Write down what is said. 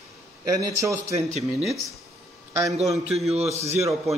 And it shows 20 minutes. I'm going to use 0.